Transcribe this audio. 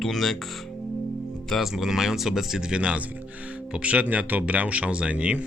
Gatunek teraz mający obecnie dwie nazwy. Poprzednia to Braunshauseni.